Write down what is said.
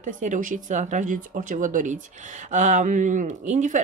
Să reușiți să atrageți orice vă doriți. Indiferent.